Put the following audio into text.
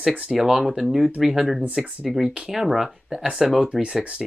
360, along with a new 360-degree camera, the SMO 360.